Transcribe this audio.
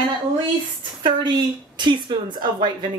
And at least 30 teaspoons of white vinegar.